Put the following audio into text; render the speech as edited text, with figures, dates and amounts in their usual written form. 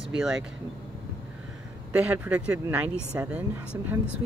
To be like, they had predicted 97 sometime this week.